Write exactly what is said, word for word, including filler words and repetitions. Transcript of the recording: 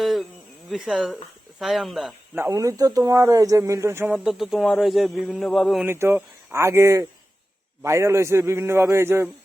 বিচার চাই আমরা। না, উনি তো তোমার এই যে মিল্টন সমাদ্দার তো তোমার ওই যে বিভিন্নভাবে উনি তো আগে ভাইরাল হয়েছে বিভিন্নভাবে, এই যে।